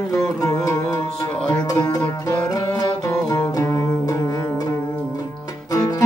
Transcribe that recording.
Yürüyoruz aydınlıklara doğru.